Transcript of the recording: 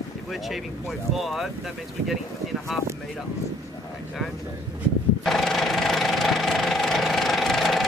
If we're achieving 0.5, that means we're getting within a half a metre. Okay.